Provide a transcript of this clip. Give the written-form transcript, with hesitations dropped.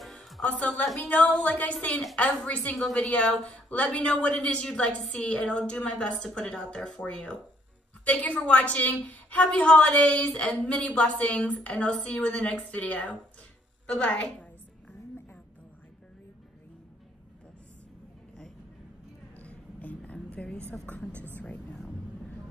Also, let me know, like I say in every single video, let me know what it is you'd like to see, and I'll do my best to put it out there for you. Thank you for watching. Happy holidays and many blessings, and I'll see you in the next video. Bye-bye. Guys, I'm at the library wearing this, okay? And I'm very self-conscious right now.